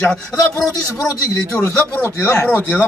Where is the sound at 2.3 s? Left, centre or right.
Left.